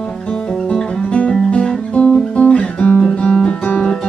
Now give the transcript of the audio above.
(no speech)